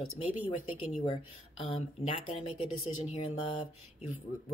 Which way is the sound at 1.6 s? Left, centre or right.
Left.